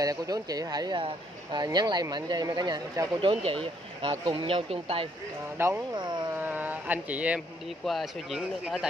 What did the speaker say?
Cô chú anh chị hãy nhắn like mạnh cho em cả nhà, cho cô chú anh chị cùng nhau chung tay đón anh chị em đi qua show diễn ở tại.